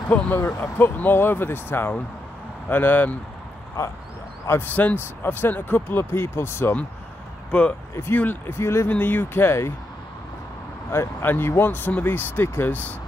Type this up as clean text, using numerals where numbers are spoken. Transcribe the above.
I put them all over this town, and I've sent a couple of people some. But if you live in the UK and you want some of these stickers,